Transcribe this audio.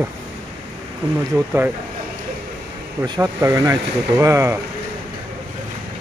こんな状態。これシャッターがないってことは。